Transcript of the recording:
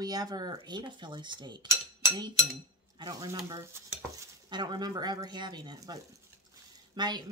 We ever ate a Philly steak, anything. I don't remember ever having it, but my